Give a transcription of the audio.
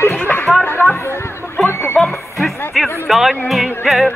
Два раз, вот вам состязание.